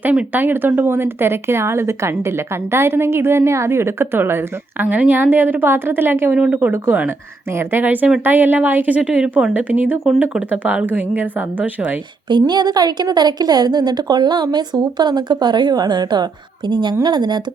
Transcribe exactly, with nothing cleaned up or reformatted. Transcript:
മിഠായി എടുത്തുകൊണ്ട് പോകുന്നതിന്റെ തിരക്കിൽ ആളിത് കണ്ടില്ല. കണ്ടായിരുന്നെങ്കിൽ ഇത് തന്നെ ആദ്യം എടുക്കത്തുള്ളായിരുന്നു. അങ്ങനെ ഞാൻ ദേ അതൊരു പാത്രത്തിലാക്കി അവന് കൊണ്ട് കൊടുക്കുവാണ്. നേരത്തെ കഴിച്ച മിഠായി എല്ലാം വായിക്ക് ചുറ്റും ഇരിപ്പുണ്ട്. പിന്നെ ഇത് കൊണ്ട് കൊടുത്തപ്പോൾ ആൾക്ക് ഭയങ്കര സന്തോഷമായി. പിന്നെ അത് കഴിക്കുന്ന തിരക്കിലായിരുന്നു. എന്നിട്ട് കൊള്ളാം അമ്മേ സൂപ്പർ എന്നൊക്കെ പറയുവാണ് കേട്ടോ. പിന്നെ ഞങ്ങളതിനകത്ത്.